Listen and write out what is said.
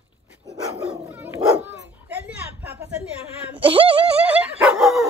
Seniyaphapha, seniyahamba.